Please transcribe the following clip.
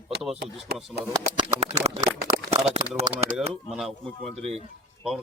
కొత్త బస్సులు తీసుకుని వస్తున్నారు. మన ముఖ్యమంత్రి నారా చంద్రబాబు నాయుడు గారు, మన ఉప ముఖ్యమంత్రి పవన్.